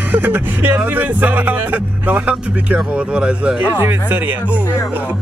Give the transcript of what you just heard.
He hasn't even said it yet. No, I have to be careful with what I say. He hasn't even said it yet. Ooh.